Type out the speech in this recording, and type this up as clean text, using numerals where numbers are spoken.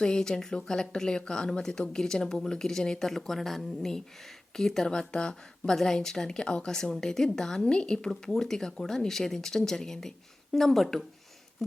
ఏజెంట్లు, కలెక్టర్ల యొక్క అనుమతితో గిరిజన భూములు గిరిజనేతరులు కొనడానికి, తర్వాత బదలాయించడానికి అవకాశం ఉండేది. దాన్ని ఇప్పుడు పూర్తిగా కూడా నిషేధించడం జరిగింది. నంబర్ 2.